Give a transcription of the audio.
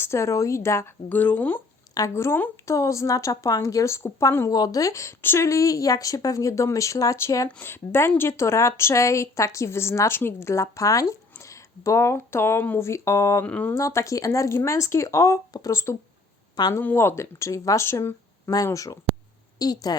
Asteroida Groom, a groom to oznacza po angielsku pan młody, czyli jak się pewnie domyślacie, będzie to raczej taki wyznacznik dla pań, bo to mówi o takiej energii męskiej, o po prostu panu młodym, czyli waszym mężu. I